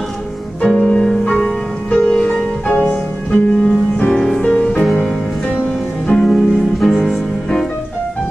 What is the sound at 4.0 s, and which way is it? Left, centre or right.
Music, centre.